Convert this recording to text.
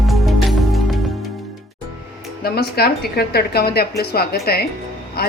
नमस्कार, तिखट तडकामध्ये आपलं स्वागत आहे. आज